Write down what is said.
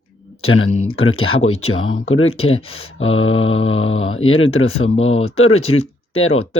저는 그렇게 하고 있죠. 그렇게 예를 들어서 뭐 떨어질 대로.